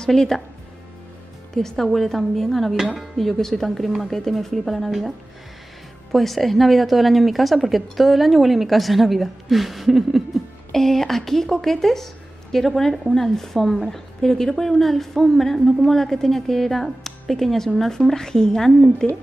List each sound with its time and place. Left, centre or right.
0.0 s a woman's voice: centre
1.5 s a woman's voice: centre
2.7 s speech: centre
3.2 s a woman's voice: centre
6.1 s a woman's voice: centre
10.7 s a woman's voice: centre